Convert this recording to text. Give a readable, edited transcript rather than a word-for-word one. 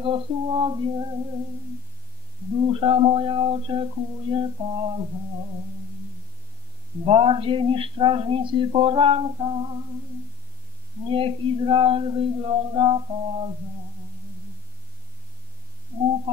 Słowie. Dusza moja oczekuje Pana. Bardziej niż strażnicy poranka, niech Izrael wygląda Pana.